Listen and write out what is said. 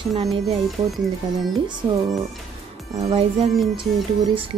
అనేది అయిపోతుంది కదండి. సో వైజాగ్ నుంచి టూరిస్టులు.